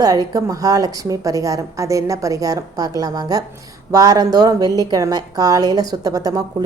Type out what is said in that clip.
அழிக்கும் மகாலட்சுமி பரிகாரம். அது என்ன பரிகாரம் பார்க்கலாம் வாங்க. வாரந்தோறும் வெள்ளிக்கிழமை காலையில் சுத்தபத்தமாக.